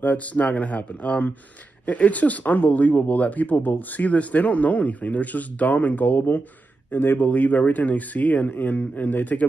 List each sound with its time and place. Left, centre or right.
0.0 s a man's voice: left
7.2 s speech: left